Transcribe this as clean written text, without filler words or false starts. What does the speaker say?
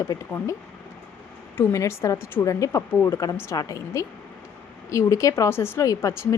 పెట్టుకోండి. 2 మినిట్స్ తర్వాత చూడండి, పప్పు ఉడకడం స్టార్ట్ అయింది. ఈ ఉడికే ప్రాసెస్లో ఈ పచ్చిమిర్చి.